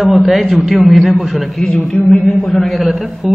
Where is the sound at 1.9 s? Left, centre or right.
Left.